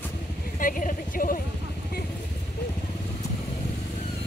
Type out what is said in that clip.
ហើយគេទៅជួយ។